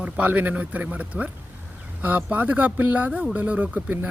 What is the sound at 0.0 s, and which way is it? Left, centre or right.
Speech, right.